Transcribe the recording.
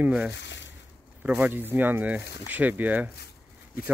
Musimy wprowadzić zmiany u siebie i